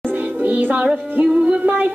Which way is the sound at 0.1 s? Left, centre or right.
Right.